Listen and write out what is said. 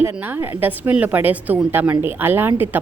డస్ట్బిన్లో పడేస్తూ ఉంటామండి. అలాంటి.